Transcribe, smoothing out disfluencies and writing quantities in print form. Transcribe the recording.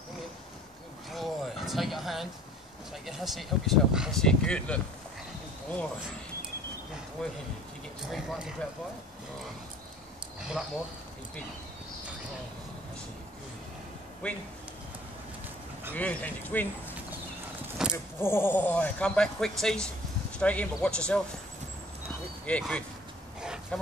Good boy. Take your hand. Take your, that's it. Help yourself. That's it. Good. Look. Good boy. Good boy, Hendrix. You get three bites of better bite. Pull up more. He's big. Oh, that's it. Good. Win. Good, Hendrix. Win. Good boy. Come back quick, tease. Straight in, but watch yourself. Quick. Yeah, good. Come